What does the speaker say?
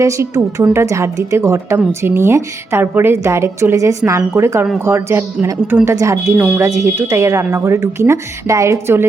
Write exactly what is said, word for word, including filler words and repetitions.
আসি একটু উঠোনটা ঝাড় দিতে, ঘরটা মুছে নিয়ে তারপরে ডাইরেক্ট চলে যাই স্নান করে, কারণ ঘর ঝাড় মানে উঠোনটা ঝাড় দিই নোংরা যেহেতু, তাই আর রান্নাঘরে ঢুকি না, ডাইরেক্ট চলে।